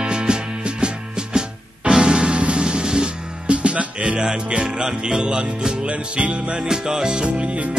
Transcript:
Mä erään kerran illan tullen silmäni taas suljin.